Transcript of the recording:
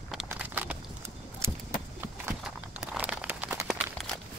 (no speech)